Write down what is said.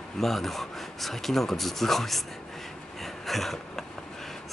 まあでも、最近なんか頭痛が多いですね。